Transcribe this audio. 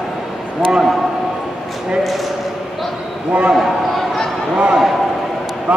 1 6 1 1.